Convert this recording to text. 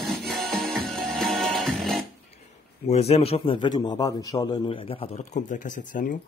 وزي ما شفنا الفيديو مع بعض، ان شاء الله انه يعجب حضراتكم. ده كاسيت سانيو.